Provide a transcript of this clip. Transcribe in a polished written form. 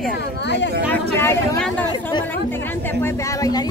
Están somos las integrantes, pues, a bailar.